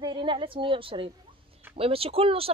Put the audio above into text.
دايرينها على 28. المهم هادشي كله.